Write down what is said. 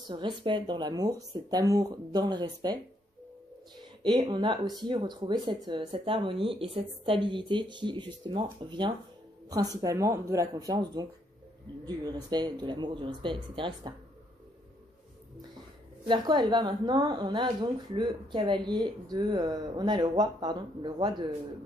Ce respect dans l'amour, cet amour dans le respect. Et on a aussi retrouvé cette harmonie et cette stabilité qui justement vient principalement de la confiance, donc du respect, de l'amour, du respect, etc., etc. Vers quoi elle va maintenant? On a donc le cavalier de... on a le roi, pardon, le roi de